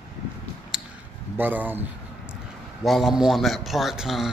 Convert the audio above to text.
But while I'm on that part-time